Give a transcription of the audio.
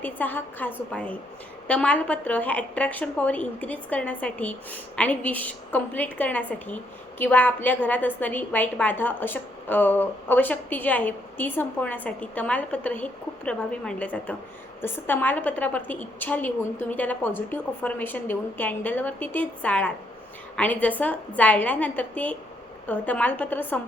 हा खास उपाय आहे. तमालपत्र हे attraction power increase करण्यासाठी आणि विश कंप्लीट करण्यासाठी किंवा आपल्या घरात असणारी वाईट बाधा, अवशक्ती जी आहे ती संपवण्यासाठी तमालपत्र हे खूप प्रभावी मानलं जातं. जसं तमालपत्रावरती इच्छा लिहून तुम्ही त्याला पॉझिटिव्ह अफर्मेशन देऊन कॅन्डलवरती ते जाळाल आणि जसं जाळल्यानंतर ते तमालपत्र.